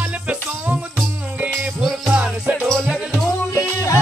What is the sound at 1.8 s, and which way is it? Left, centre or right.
Music, centre.